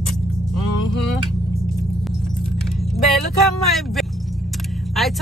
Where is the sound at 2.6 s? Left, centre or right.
Centre.